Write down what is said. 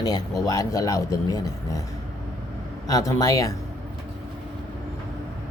เนี่ยเมื่อวานก็เล่าตรงเนี้ยเนี่ยนะ อ้าวทำไมอ่ะ